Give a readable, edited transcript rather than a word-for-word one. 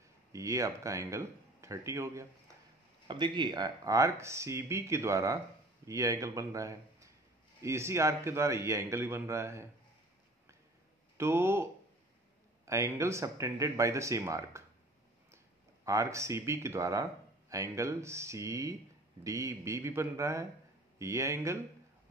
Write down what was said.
ये आपका एंगल 30 हो गया। अब देखिए, आर्क CB के द्वारा ये एंगल बन रहा है, इसी आर्क के द्वारा ये एंगल भी बन रहा है, तो angle subtended by the same arc, arc CB के द्वारा एंगल CDB भी बन रहा है, ये एंगल।